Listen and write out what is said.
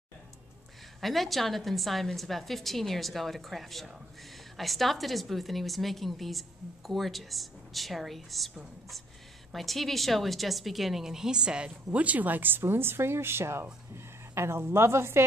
I met Jonathan Simons about 15 years ago at a craft show. I stopped at his booth and he was making these gorgeous cherry spoons. My TV show was just beginning and he said, "Would you like spoons for your show?" And a love affair.